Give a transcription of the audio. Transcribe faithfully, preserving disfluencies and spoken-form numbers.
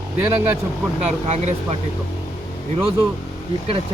దీనంగా చెప్పుకుంటున్నారు కాంగ్రెస్ పార్టీతో. ఈరోజు ఇక్కడ.